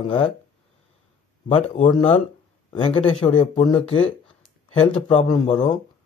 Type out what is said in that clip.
But ஒரு நாள் வெங்கடேஷோடைய பொண்ணுக்கு ஹெல்த் ப்ராப்ளம் வரும்.